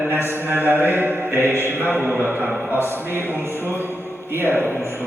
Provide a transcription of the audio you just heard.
Nesneleri değişime uğratan asli unsur diğer unsur.